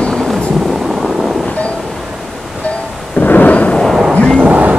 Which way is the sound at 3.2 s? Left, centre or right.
Left.